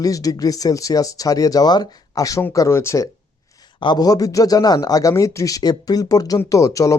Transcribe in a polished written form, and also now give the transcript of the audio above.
Degree Celsius ছাড়িয়ে যাওয়ার আশঙ্কা রয়েছে। আবহাওয়াবিদরা জানান, আগামী 30 এপ্রিল পর্যন্ত।